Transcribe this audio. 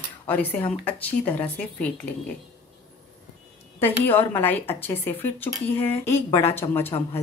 और इसे हम अच्छी तरह से फेंट लेंगे। दही और मलाई अच्छे से फिट चुकी है। एक बड़ा चम्मच हम